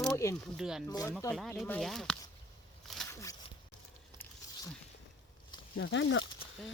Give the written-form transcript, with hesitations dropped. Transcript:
โลเอ็น เดือนมกราได้เบีย ดอกงามเนาะ